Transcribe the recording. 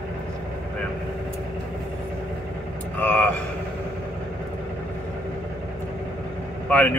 Man. Buy a new